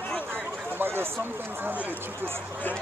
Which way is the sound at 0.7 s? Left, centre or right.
Right.